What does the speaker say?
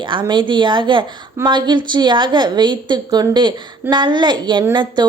அமைதியாக மகிழ்ச்சியாக வைத்து கொண்டு நல்ல எண்ணத்தோடு.